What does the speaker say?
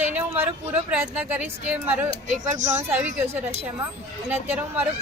જઈને હું મારો પૂરો પ્રયત્ન કરીશ કે મારો એકવાર બ્રોન્ઝ આવી ગયો છે રશિયામાં અને અત્યારે હું મારો